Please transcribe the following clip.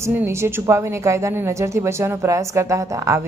નીચે છુપાવીને કાયદાની નજરથી બચવાનો પ્રયાસ કરતા હતા. આવી.